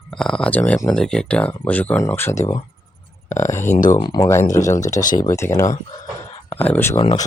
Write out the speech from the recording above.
আজ আমি আপনাদেরকে একটা বশীকরণ নকশা দিব, হিন্দু মগা ইন্দ্রজাল যেটা, সেই বই থেকে নেওয়া। এই বশীকরণ নকশা।